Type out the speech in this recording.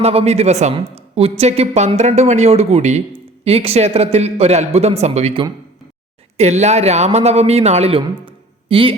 നവമി ദിവസം ഉച്ചയ്ക്ക് 12 മണിയോടുകൂടി ഈ ക്ഷേത്രത്തിൽ ഒരത്ഭുതം സംഭവിക്കും. എല്ലാ രാമനവമി നാളിലും ഈ